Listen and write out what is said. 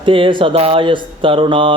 తే సదాయస్తరుణా.